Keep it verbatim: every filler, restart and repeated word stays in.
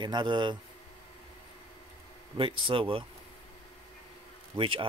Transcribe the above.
another raid server, which I